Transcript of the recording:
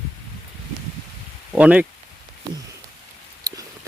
অনেক।